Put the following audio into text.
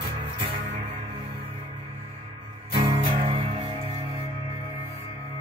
(no speech)